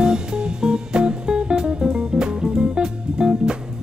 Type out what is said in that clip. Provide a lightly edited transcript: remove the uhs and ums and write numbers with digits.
(no speech)